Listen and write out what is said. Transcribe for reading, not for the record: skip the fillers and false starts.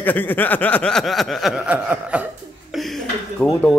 Cứu tôi.